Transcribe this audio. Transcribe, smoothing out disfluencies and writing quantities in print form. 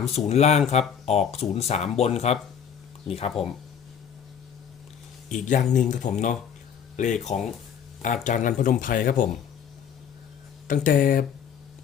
30 ล่างครับ ออก 03 บนครับ นี่ครับผม อีกอย่างหนึ่งครับผมเนาะ เลขของอาจารย์รันพนมไพรครับผม ตั้งแต่